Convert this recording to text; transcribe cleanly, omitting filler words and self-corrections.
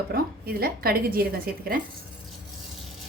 அப்புறம் இதில் கடுகு ஜீரகம் சேர்த்துக்கிறேன்.